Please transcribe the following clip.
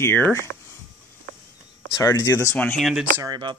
Here. It's hard to do this one-handed, sorry about